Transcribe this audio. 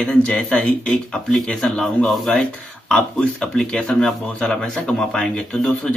जैसा ही एक एप्लीकेशन लाऊंगा और गाइस आप उस एप्लीकेशन में आप बहुत सारा पैसा कमा पाएंगे। तो दोस्तों।